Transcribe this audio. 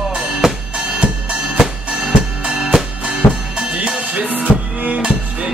Już wie z kim, już wie.